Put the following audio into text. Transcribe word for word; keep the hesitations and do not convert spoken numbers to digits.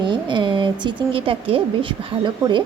চিচিঙ্গেটাকে বেশ ভালো করে।